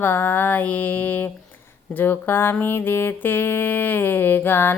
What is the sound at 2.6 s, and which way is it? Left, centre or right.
Music, left.